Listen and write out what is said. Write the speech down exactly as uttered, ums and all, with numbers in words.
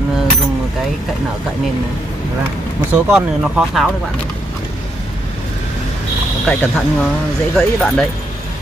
Dùng cái cậy nở cậy nền ra. Một số con nó khó tháo đấy các bạn. Cậy cẩn thận nó dễ gãy đoạn đấy.